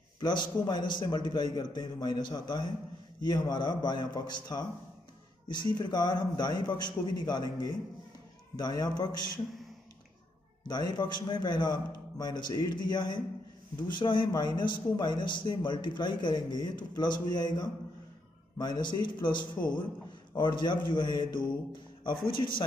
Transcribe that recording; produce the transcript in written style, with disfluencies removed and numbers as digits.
Plus को minus से multiply करते हैं तो माइनस आता है। ये हमारा बायां पक्ष था। इसी प्रकार हम दाएं पक्ष को भी निकालेंगे। दाएं पक्ष में पहला -8 दिया है, दूसरा है माइनस को माइनस से मल्टीप्लाई करेंगे तो प्लस हो जाएगा, -8 प्लस 4, और जब जो है दो अपोजिट।